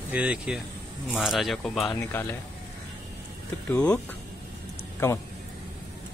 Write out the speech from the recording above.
ये देखिए महाराजा को बाहर निकाले। टुक टुक, कम ऑन।